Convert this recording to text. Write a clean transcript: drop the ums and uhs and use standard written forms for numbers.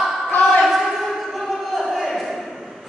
Guys, go to the thing.